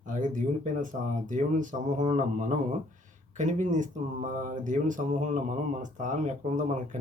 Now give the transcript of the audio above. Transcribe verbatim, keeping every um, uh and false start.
అలాగే దేవుని పైన దేవుని సమూహంలో ఉన్న మనము కనిపించి మన దేవుని సమూహంలో మనం మన స్థానం ఎక్కడుందో మనకు.